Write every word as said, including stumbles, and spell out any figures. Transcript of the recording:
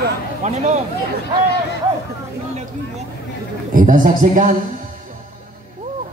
Kita saksikan.